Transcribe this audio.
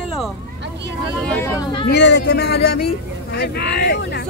Mire de qué me salió a mí.